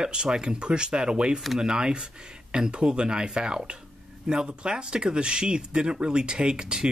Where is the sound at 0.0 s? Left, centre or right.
Right.